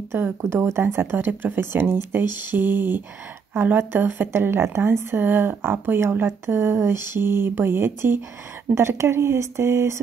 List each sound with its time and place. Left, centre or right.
0.1 s speech: right
0.5 s speech: right
1.1 s speech: right